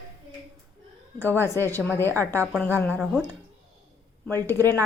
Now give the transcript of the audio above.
गव्हाचा याच्यामध्ये आटा आपण घालणार आहोत. मल्टीग्रेन.